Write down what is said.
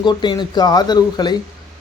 செங்கோட்டையனுக்கு ஆதரவுகளை.